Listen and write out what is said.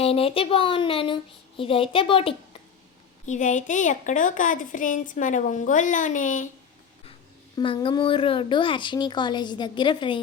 నేనైతే బాగున్నాను. ఇదైతే బోటిక్. ఇదైతే ఎక్కడో కాదు ఫ్రెండ్స్, మన ఒంగోలులోనే మంగమూరు రోడ్డు హర్షిని కాలేజీ దగ్గర ఫ్రెండ్స్.